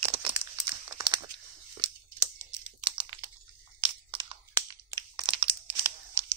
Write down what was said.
(no speech)